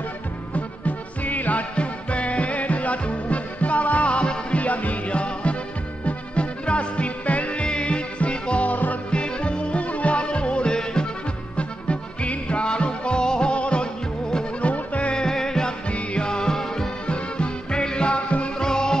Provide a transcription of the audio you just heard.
Si' la cchiù bella tu, Calabria mia, tra sti bellizzi porti puru amuri, chi ntra lu cori ognunu teni a tia. Bella cuntrora.